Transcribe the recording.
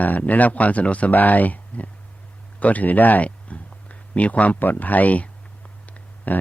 ได้รับความสะดวกสบาย ก็ถือได้ มีความปลอดภัย